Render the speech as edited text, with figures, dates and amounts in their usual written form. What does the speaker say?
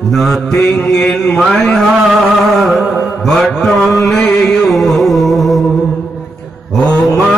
Nothing in my heart but only you. Oh my.